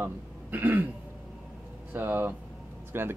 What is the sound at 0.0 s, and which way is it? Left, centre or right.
Speech, right.